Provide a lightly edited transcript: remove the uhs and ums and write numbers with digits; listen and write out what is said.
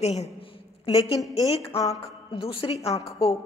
हैं, लेकिन एक आंख दूसरी आंख को।